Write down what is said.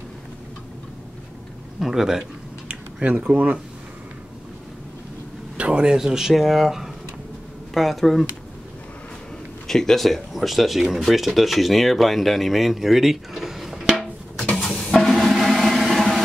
Oh, look at that. Round the corner. Tidy as little shower. Bathroom. Check this out. Watch this, you can be impressed at this. She's an airplane, Danny man. You ready?